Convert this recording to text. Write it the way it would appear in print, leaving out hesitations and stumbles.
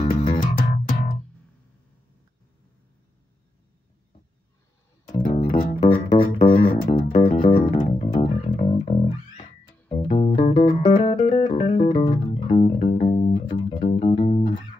(no speech)